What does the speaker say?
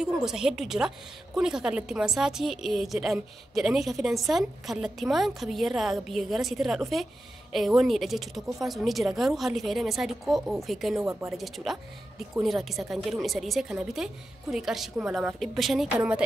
Kun gosa hedduu jira. Kuni ka kallattimaan saatii jedhanii ka fidan san kallattimaan ka biyyarraa biyya gara siitirraa dhufe wanniidha jechuudha. Tokkoffaan sun ni jira, garuu haalli fayyadama isaa diqqoo of eeggannoo barbaada jechuudha. Diqqoo ni rakkisa kan jedhuun isa dhiise kana bite. Kuni qarshii 2500 kanuma ta'e.